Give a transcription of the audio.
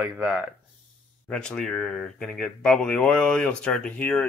Like that. Eventually you're going to get bubbly oil. You'll start to hear it.